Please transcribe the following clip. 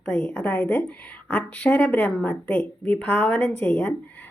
അതായത് അക്ഷരബ്രഹ്മത്തെ വിഭാവനം ചെയ്യാൻ.